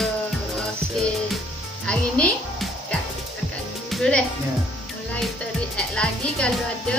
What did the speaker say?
Okey. Hari ni kakak dulu deh. Ya. Mula kita react lagi kalu ado.